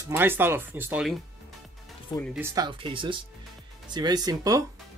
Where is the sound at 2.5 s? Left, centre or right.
Centre.